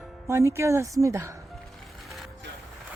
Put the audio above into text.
많이 깨어났습니다.